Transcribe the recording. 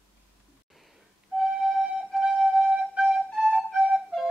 (no speech)